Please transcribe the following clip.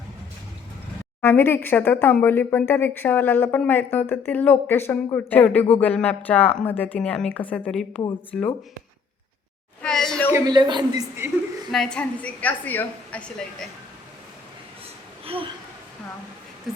आम्ही रिक्षा तर थांबवली, पण त्या रिक्षावाल्याला पण माहित नव्हतं ते लोकेशन कुठे. शेवटी गुगल मॅपच्या मदतीने आम्ही कसं तरी पोहोचलो. हॅलो. घाण दिसते. नाही, छान दिसते. असं ये, अशी लाईट आहे. हां.